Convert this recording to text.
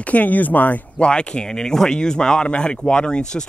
You can't use my, well, I can't anyway, use my automatic watering system.